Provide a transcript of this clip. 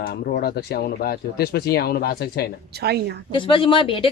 हाम्रो वडा अध्यक्ष आउनु भएको थियो, त्यसपछि यहाँ आउनु भएको छ कि छैन? छैन। त्यसपछि म भेटेको।